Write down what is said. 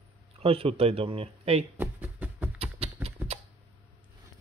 Chodź tutaj do mnie. Ej.